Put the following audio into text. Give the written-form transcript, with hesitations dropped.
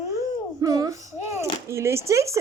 Hı. İyileşeceksin.